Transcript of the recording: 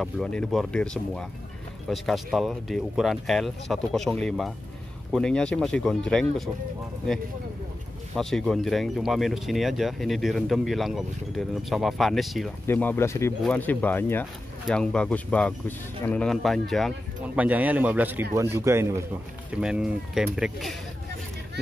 Sablon ini bordir semua. Bos Castle di ukuran L 105. Kuningnya sih masih gonjreng bosku. Nih masih gonjreng, cuma minus ini aja. Ini direndam bilang kok bosku, direndam sama vanis hilang. 15 ribuan sih banyak yang bagus-bagus. Dengan panjang, panjangnya 15 ribuan juga ini bosku. Cuman Cambridge.